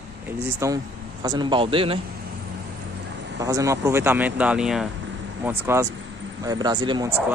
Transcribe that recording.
Eles estão fazendo um baldeio, né? Tá fazendo um aproveitamento da linha Montes Claros, Brasília Montes Claros.